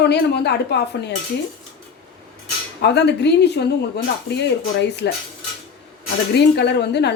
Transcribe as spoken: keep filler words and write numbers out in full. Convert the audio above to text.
உடனே நம்ம வந்து அடுப்பை ஆஃப் பண்ணியாச்சு. அதுதான் அந்த க்ரீனிஷ் வந்து உங்களுக்கு வந்து அப்படியே இருக்கும் ரைஸில். அந்த க்ரீன் கலர் வந்து நல்லா.